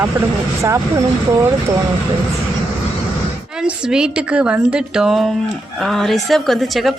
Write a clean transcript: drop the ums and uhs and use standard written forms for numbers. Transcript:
சாப்பிடணும் போல தோணும் ஃப்ரெண்ட்ஸ். ஃப்ரெண்ட்ஸ், வீட்டுக்கு வந்துட்டோம். ரிசர்வ்க்கு வந்து செக்கப்.